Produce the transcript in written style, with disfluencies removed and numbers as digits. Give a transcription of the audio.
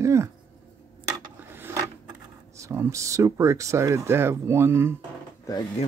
Yeah. So I'm super excited to have won that